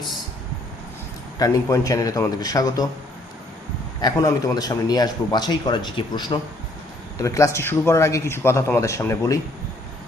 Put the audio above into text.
Turning point চ্যানেলে তোমাদেরকে স্বাগত। এখন আমি তোমাদের সামনে নিয়ে আসবো বাছাই করা জিকে প্রশ্ন। তবে ক্লাসটি শুরু করার আগে কিছু কথা তোমাদের সামনে বলি।